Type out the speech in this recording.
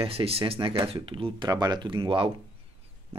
600, né? Que é tudo, trabalha tudo igual.